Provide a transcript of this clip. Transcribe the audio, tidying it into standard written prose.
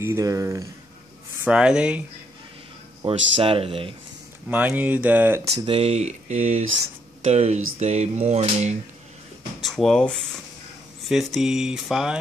Either Friday or Saturday. Mind you that today is Thursday morning, 12:55.